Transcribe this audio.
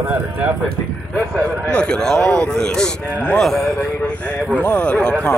Look at all this mud, mud upon.